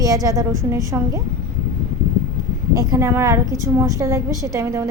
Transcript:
পেঁয়াজ, আদা, রসুনের সঙ্গে। এখানে আমার আরও কিছু মশলা লাগবে, সেটা আমি তোমাদের।